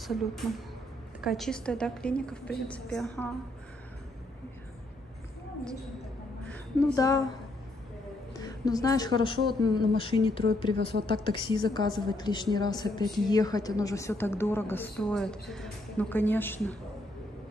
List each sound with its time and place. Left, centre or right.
0.0 s a woman's voice: centre
6.5 s a woman's voice: centre
8.3 s a woman's voice: centre